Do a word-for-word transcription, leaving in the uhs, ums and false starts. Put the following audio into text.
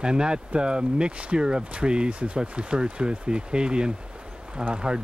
And that uh, mixture of trees is what's referred to as the Acadian uh, hardwood.